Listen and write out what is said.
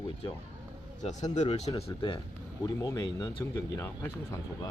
있죠. 자, 샌들을 신었을 때 우리 몸에 있는 정전기나 활성산소가